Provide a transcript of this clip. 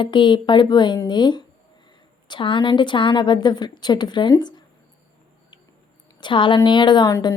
పడిపోయింది. చాలా అంటే చాలా పెద్ద చెట్టు ఫ్రెండ్స్. చాలా నీడగా ఉంటుంది.